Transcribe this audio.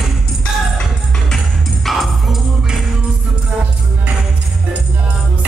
A fool will lose the clash tonight. Them now go.